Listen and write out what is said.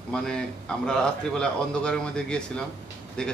মানে আমরা রাত্রিবেলা অন্ধকারের মধ্যে গিয়েছিলাম, দেখে।